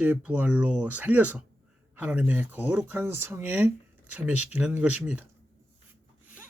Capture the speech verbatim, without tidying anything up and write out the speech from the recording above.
부활로 살려서 하나님의 거룩한 성에 참여시키는 것입니다.